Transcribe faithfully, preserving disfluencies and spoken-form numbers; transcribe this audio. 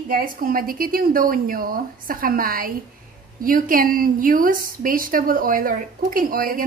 Guys, kung madikit yung dough nyo sa kamay, you can use vegetable oil or cooking oil.